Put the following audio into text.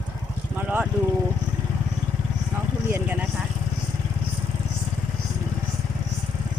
มาเลาะดู น้องทุเรียนกันนะคะ